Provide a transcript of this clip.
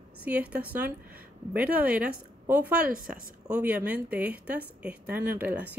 Si estas son verdaderas o falsas. Obviamente estas están en relación.